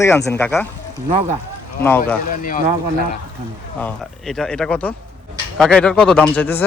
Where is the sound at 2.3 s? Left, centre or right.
Left.